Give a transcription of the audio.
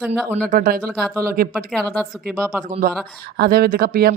ఉన్నటువంటి రైతుల ఖాతాలోకి ఇప్పటికే అన్నదాత సుఖీభవ పథకం ద్వారా, అదేవిధంగా పిఎం.